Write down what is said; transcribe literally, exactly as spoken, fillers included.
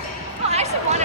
Oh, I actually want.